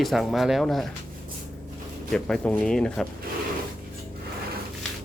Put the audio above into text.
สั่งมาแล้วนะฮะ เก็บไว้ตรงนี้นะครับ